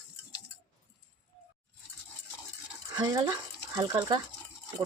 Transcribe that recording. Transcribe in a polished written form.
হয়ে গেল হালকা হালকা।